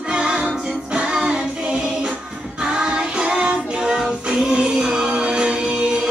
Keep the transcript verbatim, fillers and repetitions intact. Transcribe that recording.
Mountains by faith, I have no fear.